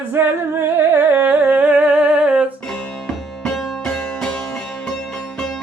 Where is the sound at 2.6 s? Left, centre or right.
Centre.